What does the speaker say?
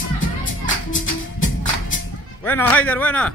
Buena, Haider, buena.